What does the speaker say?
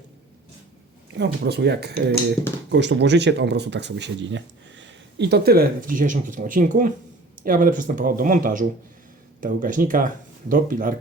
No po prostu jak go już to włożycie, to on po prostu tak sobie siedzi, nie? I to tyle w dzisiejszym krótkim odcinku. Ja będę przystępował do montażu tego gaźnika do pilarki.